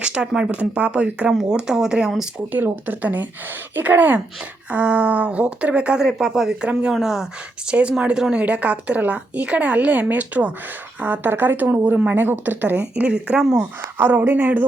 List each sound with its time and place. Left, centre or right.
0.0 s speech: centre
1.3 s speech: centre
2.5 s a woman's voice: right; by 6.6 s centre
6.6 s speech: centre
6.9 s speech: centre
7.7 s a woman's voice: centre
12.8 s speech: centre
13.4 s speech: centre
14.0 s a woman's voice: right